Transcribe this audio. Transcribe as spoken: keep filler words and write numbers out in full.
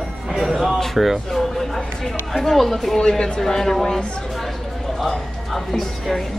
True. People will look at you Only if it's around your waist. From experience.